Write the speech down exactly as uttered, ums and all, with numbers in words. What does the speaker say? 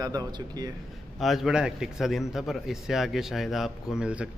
ज़्यादा हो चुकी है। आज बड़ा हेक्टिक सा दिन था, पर इससे आगे शायद आपको मिल सकता।